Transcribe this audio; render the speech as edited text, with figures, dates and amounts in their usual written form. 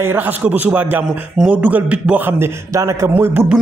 Raxas ko ba subaa jàmm, moo dugal bit boo xam ne daanaka mooy but bu.